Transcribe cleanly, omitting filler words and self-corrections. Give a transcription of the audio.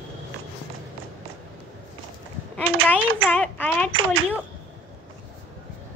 And guys, I had told you.